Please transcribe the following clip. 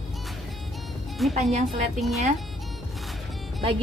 Ini panjang sletingnya. Bagi